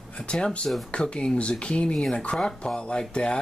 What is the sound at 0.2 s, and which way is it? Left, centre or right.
Speech, centre.